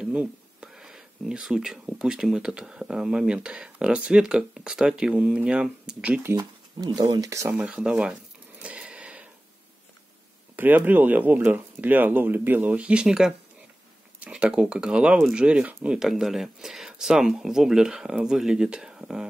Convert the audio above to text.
Ну, не суть, упустим этот момент. Расцветка, кстати, у меня GT, ну, довольно-таки самая ходовая. Приобрел я воблер для ловли белого хищника, такого как голавль, жерех, ну и так далее. Сам воблер выглядит